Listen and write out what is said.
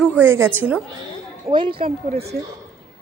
হয়ে গেছিলো। Welcome করেছে।